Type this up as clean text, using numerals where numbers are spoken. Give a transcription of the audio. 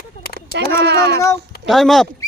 লাগাও, লাগাও, লাগাও। Time up.